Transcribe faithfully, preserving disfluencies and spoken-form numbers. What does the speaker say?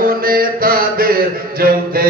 আগুনে তাদের জ্বলতে।